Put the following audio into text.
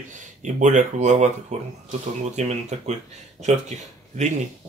И более округловатой формы. Тут он вот именно такой четких линий.